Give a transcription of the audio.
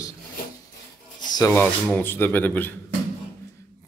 Sizə lazım olursa da belə bir.